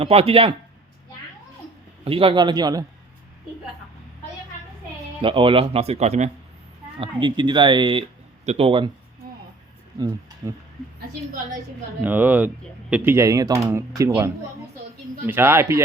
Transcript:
น้องปอนกินยัง ยัง เอากินก่อนก่อนเลยกินก่อนเลย เขายังทำไม่เสร็จ เดี๋ยวโอ้แล้วเราเสร็จก่อนใช่ไหม ใช่ อ่ะกินกินจะได้โตๆกัน อืม อืม เอาชิมก่อนเลยชิมก่อนเลย เออเป็นพี่ใหญ่อย่างเงี้ยต้องชิมก่อน ผู้อาวุโสกินก็ ไม่ใช่พี่ใหญ่